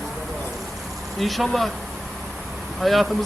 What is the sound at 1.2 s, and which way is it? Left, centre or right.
Speech, centre.